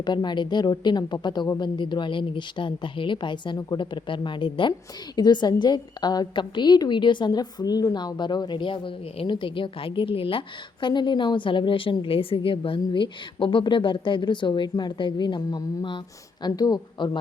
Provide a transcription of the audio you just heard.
Prepare ಮಾಡಿದ್ದೆ. ರೊಟ್ಟಿ ನಮ್ಮ ಪಪ್ಪ ತೊಗೊಬಂದಿದ್ರು, ಅಳಿಯನಿಗೆ ಇಷ್ಟ ಅಂತ ಹೇಳಿ ಪಾಯಸನೂ ಕೂಡ ಪ್ರಿಪೇರ್ ಮಾಡಿದ್ದೆ. ಇದು ಸಂಜೆ ಕಂಪ್ಲೀಟ್ ವೀಡಿಯೋಸ್ ಅಂದರೆ ಫುಲ್ಲು ನಾವು ಬರೋ ರೆಡಿ ಆಗೋದು ಏನೂ ತೆಗಿಯೋಕ್ಕಾಗಿರಲಿಲ್ಲ. ಫೈನಲಿ ನಾವು ಸೆಲೆಬ್ರೇಷನ್ ಪ್ಲೇಸಿಗೆ ಬಂದ್ವಿ. ಒಬ್ಬೊಬ್ಬರೇ ಬರ್ತಾಯಿದ್ರು, ಸೊ ವೇಟ್ ಮಾಡ್ತಾಯಿದ್ವಿ. ನಮ್ಮಮ್ಮ ಅಂತೂ ಅವ್ರ.